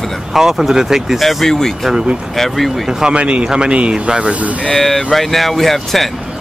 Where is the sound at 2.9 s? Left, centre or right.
Centre.